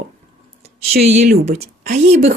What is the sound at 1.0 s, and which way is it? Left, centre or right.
Speech, right.